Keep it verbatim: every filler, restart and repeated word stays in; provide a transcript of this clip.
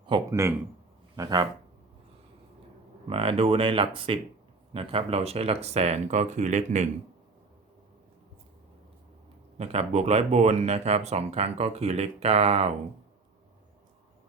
หก หนึ่ง นะครับ มาดูในหลักสิบนะครับเราใช้หลักแสนก็คือเลขหนึ่ง นะครับบวกร้อยบนนะครับสองครั้งก็คือเลขเก้า